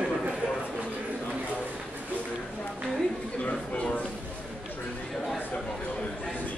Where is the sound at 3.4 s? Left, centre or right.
Left.